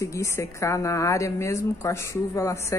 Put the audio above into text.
Conseguir secar na área, mesmo com a chuva, ela seca.